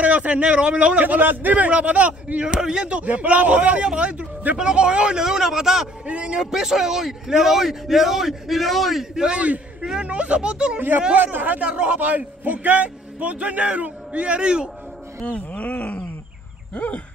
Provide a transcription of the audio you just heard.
Yo soy negro, mami, le doy una patada, dime. Una patada y yo reviento. Después la portería para adentro. Después lo cojo yo y le doy una patada. Y en el peso le doy, le doy, le doy, y le doy, y le doy. Y no soporto los Y después tarjeta roja para él. ¿Por qué? Porque soy negro y herido.